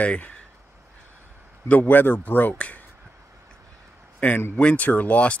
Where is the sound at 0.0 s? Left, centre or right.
Left.